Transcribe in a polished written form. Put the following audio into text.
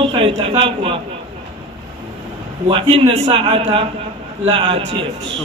Kai ta kuwa wa inna sa'ata la'atiyat.